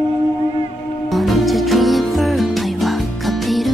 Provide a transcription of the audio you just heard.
1, 2, 3 and 4 I walk a bit.